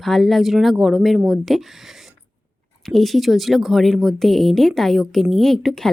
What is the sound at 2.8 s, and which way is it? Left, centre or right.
A woman's voice, centre.